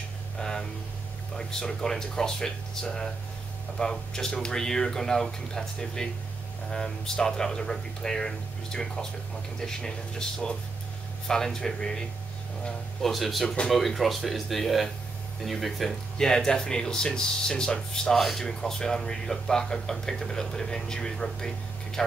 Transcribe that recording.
I sort of got into CrossFit about just over a year ago now, competitively. Started out as a rugby player and was doing CrossFit for my conditioning and just sort of fell into it really. So, Awesome. So promoting CrossFit is the new big thing. Yeah, definitely. Well, since I've started doing CrossFit, I haven't really looked back. I picked up a little bit of an injury with rugby, could carry